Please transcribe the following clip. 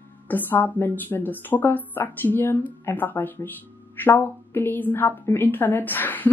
Das Farbmanagement des Druckers zu aktivieren, einfach weil ich mich schlau gelesen habe im Internet.